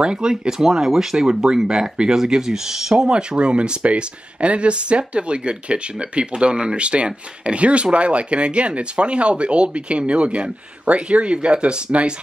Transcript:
Frankly, it's one I wish they would bring back because it gives you so much room and space and a deceptively good kitchen that people don't understand. And here's what I like. And again, it's funny how the old became new again. Right here, you've got this nice